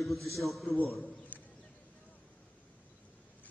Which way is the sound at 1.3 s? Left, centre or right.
Left.